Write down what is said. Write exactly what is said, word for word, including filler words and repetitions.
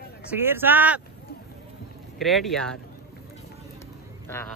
सगीर साहब ग्रेट यार। हाँ।